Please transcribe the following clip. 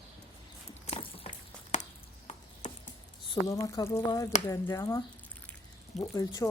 Sulama kabı vardı bende ama bu ölçü.